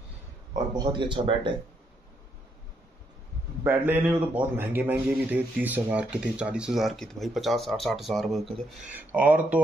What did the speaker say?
और बहुत ही अच्छा बेड है। बेड लेने में तो बहुत महंगे महंगे भी थे, 30,000 के थे, 40,000 के थे भाई, 50, 60, 60 हज़ार रुपये के थे। और तो।